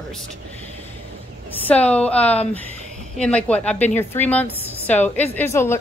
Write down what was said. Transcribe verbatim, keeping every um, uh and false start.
So, um, in like what, I've been here three months, so it's, it's a,